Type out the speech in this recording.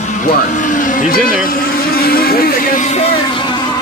1. He's in there.